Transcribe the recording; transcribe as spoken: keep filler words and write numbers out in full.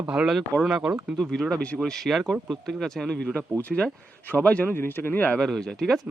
ভালো লাগে করো না করো, কিন্তু ভিডিওটা বেশি করে শেয়ার করো, প্রত্যেকের কাছে যেন ভিডিওটা পৌঁছে যায়, সবাই যেন জিনিসটাকে নিয়ে অ্যাওয়্যার হয়ে যায়, ঠিক আছে?